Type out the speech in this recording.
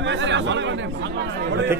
ल।